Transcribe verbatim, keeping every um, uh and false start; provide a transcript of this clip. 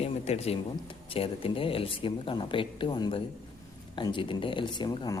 M method ചെയ്യുമ്പോൾ ഛേദത്തിന്റെ L C M കാണാം. അപ്പോൾ എട്ട്, ഒൻപത്, അഞ്ച്, ഇതിന്റെ L C M കാണാം.